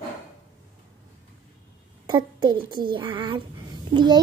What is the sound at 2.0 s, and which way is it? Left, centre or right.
A child's voice, centre.